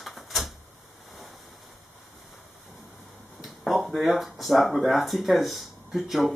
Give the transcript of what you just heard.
Up there, is that where the attic is? Good job.